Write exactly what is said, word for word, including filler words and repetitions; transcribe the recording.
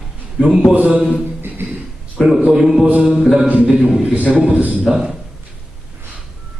윤보선, 그리고 또 윤보선, 그 다음 김대중, 이렇게 세 번 붙었습니다.